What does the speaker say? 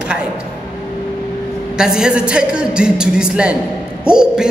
Does he has a title deed to this land? Who built